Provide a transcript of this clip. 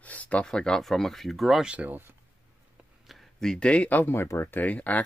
Stuff I got from a few garage sales. The day of my birthday, I